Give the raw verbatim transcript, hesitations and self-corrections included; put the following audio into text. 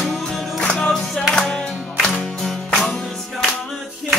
Moet het ook koud zijn, anders kan het geen.